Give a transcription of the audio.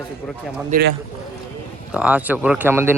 ભૂરખિયા મંદિરે. તો આ છે ભૂરખિયા મંદિર.